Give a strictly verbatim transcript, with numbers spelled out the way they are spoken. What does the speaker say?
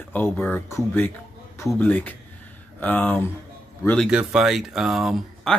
Over Kubik Public. Um, really good fight. Um, I